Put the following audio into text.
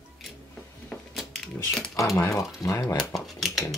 よいしょ。あ、前はやっぱいけん。